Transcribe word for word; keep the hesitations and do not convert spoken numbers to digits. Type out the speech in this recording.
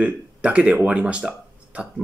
だけで終わりました。た